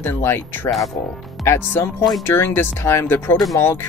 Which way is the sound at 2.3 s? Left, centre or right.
Left.